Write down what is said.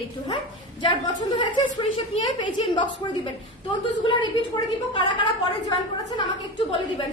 একটু, হ্যাঁ, যার পছন্দ হয়েছে স্ক্রিনশট নিয়ে পেজে ইনবক্স করে দিবেন। তন্তুজগুলো রিপিট করে দিব, কারা কারা পরে জয়েন করেছেন আমাকে একটু বলে দিবেন।